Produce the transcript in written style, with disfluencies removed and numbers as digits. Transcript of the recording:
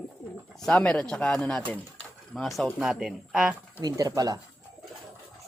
Summer at saka ano natin, mga south natin. Ah, winter pala.